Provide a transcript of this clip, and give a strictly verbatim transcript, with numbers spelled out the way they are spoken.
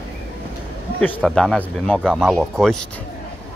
Ništa, danas bi mogao malo kositi.